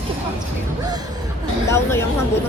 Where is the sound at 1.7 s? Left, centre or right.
Centre.